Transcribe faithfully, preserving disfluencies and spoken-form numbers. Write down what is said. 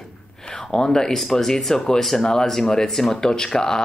Onda iz pozicije u kojoj se nalazimo, recimo točka A.